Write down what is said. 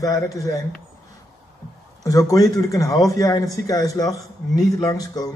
Vader te zijn. Zo kon je toen ik een half jaar in het ziekenhuis lag niet langskomen.